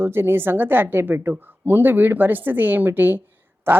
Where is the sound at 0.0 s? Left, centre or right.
Right.